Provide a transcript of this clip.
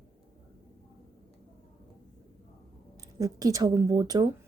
웃기 저건 뭐죠?